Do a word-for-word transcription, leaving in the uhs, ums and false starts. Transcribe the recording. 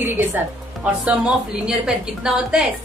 Degree के साथ। और sum of linear pair कितना होता है?